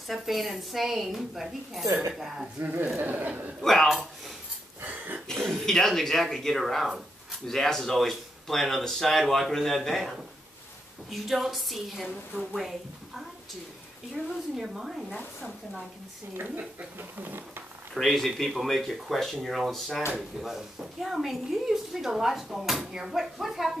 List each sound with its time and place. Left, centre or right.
0.1 s a woman's voice: centre
2.6 s a man's voice: right
3.6 s speech: centre
4.8 s throat clearing: right
5.3 s a woman's voice: centre
16.3 s a man's voice: right
18.0 s a woman's voice: centre